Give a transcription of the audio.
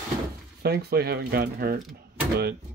Thankfully, haven't gotten hurt, but